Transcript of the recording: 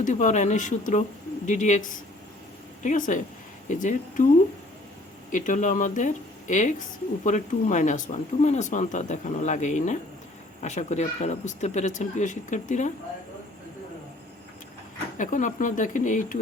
The power N এর সূত্র ddx, ঠিক আছে? এই যে টু, এটা হলো আমাদের এক্স, উপরে two minus one, two minus one তা দেখানো লাগেই না। আশা করি আপনারা বুঝতে পেরেছেন, প্রিয় শিক্ষার্থীরা। এখন আপনারা দেখেন, এই টু।